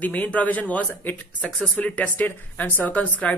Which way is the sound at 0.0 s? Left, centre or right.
Left.